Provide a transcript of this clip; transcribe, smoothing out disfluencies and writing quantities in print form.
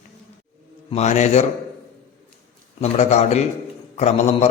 Manager നമ്മുടെ കാർഡിൽ ക്രമ number.